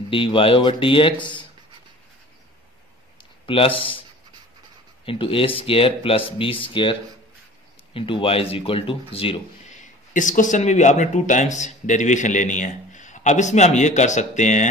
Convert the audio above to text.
Dy over dx plus into a square plus b square into y is equal to 0। इस question में भी आपने 2 times derivation लेनी है। अब इसमें हम ये कर सकते हैं।